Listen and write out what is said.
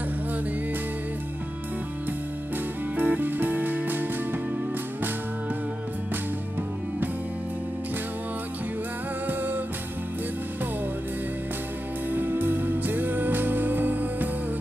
Honey. Can't walk you out in the morning. Do.